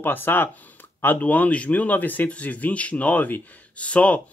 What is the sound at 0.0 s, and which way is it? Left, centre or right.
Speech, left.